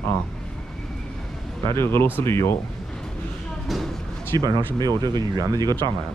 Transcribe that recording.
啊，来这个俄罗斯旅游，基本上是没有这个语言的一个障碍。